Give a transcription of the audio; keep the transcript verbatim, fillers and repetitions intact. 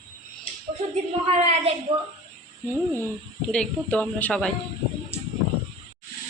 পরশু দিন মহালয়া দেখবো। হুম, দেখবো তো আমরা সবাই।